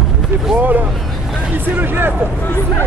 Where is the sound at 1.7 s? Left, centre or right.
Right.